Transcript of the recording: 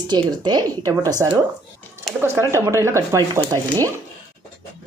ಟೇಸ್ಟಿಯಾಗಿರುತ್ತೆ ಈ ಟೊಮೊಟೊ ಸಾರು. ಅದಕ್ಕೋಸ್ಕರ ಟೊಮೊಟೊ ಎಲ್ಲ ಕಟ್ ಮಾಡಿ ಇಟ್ಕೊಳ್ತಾ ಇದ್ದೀನಿ.